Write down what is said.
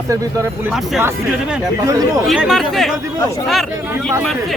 ভিতরে পুলিশ ইট মারছে স্যার, ইট মারছে।